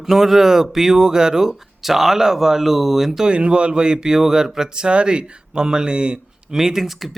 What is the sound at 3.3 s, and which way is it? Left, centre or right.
Speech, right.